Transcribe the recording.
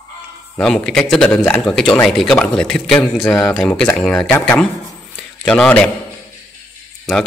Nó một cái cách rất là đơn giản. Còn cái chỗ này thì các bạn có thể thiết kế thành một cái dạng cáp cắm cho nó đẹp. Đó.